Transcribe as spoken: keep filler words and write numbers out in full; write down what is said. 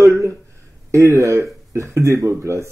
Et la, la démocratie.